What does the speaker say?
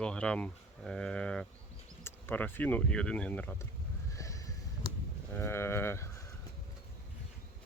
Кілограм парафіну і один генератор.